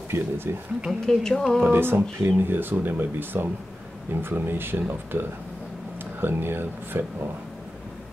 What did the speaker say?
You see. Okay, But there's some pain here, so there might be some inflammation of the hernia fat or.